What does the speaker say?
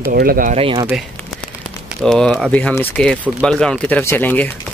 दौड़ लगा रहा है यहाँ पे। तो अभी हम इसके फुटबॉल ग्राउंड की तरफ चलेंगे।